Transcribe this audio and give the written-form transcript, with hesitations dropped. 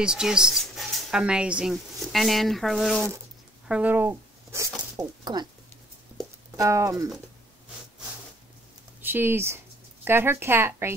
Is just amazing. And then her little, oh, come on. She's got her cat right.